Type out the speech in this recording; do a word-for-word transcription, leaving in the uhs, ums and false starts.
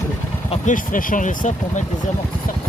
Après, je ferai changer ça pour mettre des amortisseurs.